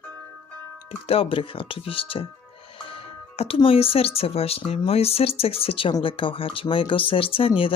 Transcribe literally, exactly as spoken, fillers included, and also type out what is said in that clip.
Tych dobrych oczywiście. A tu moje serce właśnie. Moje serce chce ciągle kochać. Mojego serca nie da.